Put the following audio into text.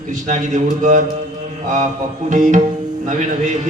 कृष्णाजी देऊळकर, पप्पूजी नवे नवे.